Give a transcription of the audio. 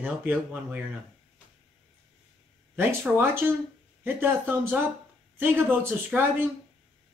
Help you out one way or another. Thanks for watching. Hit that thumbs up. Think about subscribing.